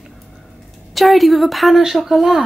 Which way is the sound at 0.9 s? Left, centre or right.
Centre.